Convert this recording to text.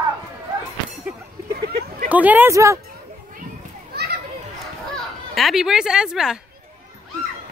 Go get Ezra. Abby, where's Ezra?